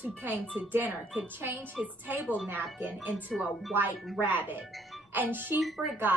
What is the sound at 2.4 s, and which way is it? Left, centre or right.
Speech, right.